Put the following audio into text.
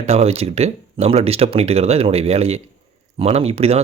டேட்டாவாக வச்சுக்கிட்டு நம்மளை டிஸ்டர்ப் பண்ணிட்டு இருக்கிறதா இதனுடைய வேலையே. மனம் இப்படி தான்.